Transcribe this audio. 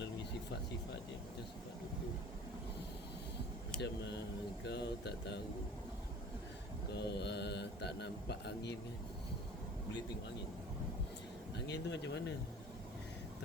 Melalui sifat-sifat dia, macam sifat 20. Macam kau tak tahu, kau tak nampak angin kan, boleh tengok angin. Angin tu macam mana?